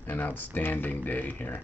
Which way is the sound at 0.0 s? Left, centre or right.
Left.